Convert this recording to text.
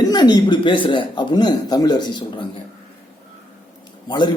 என்ன நீ இப்படி பேசுற அப்படின்னு தமிழரசி சொல்றாங்க. மலரி.